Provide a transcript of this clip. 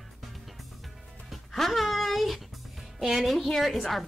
Hi! And in here is our